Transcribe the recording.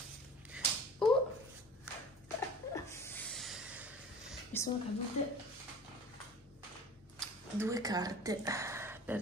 Mi sono cadute due carte per